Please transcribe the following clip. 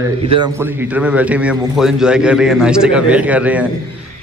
इधर हम full heater में बैठे हुए हैं, बहुत एंजॉय कर रहे हैं, नाश्ते का वेट कर रहे हैं।